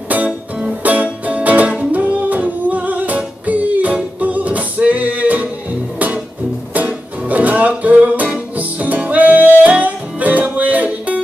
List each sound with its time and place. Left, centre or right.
0.8 s music: right
6.7 s music: right